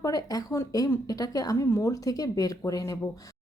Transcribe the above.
পরে এখন এটাকে আমি মোল্ড থেকে বের করে নেব।